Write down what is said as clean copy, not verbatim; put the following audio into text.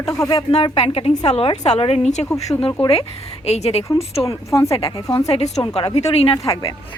হবে আপনার pant cutting salwar, সালোয়ারের নিচে খুব সুন্দর করে এই যে দেখুন stone, front side দেখায়, ফ্রন্ট সাইডে স্টোন করা, ভিতরে ইনার থাকবে।